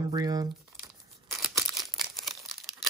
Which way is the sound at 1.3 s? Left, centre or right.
Centre.